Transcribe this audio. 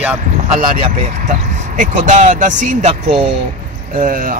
All'aria aperta. Ecco, da sindaco.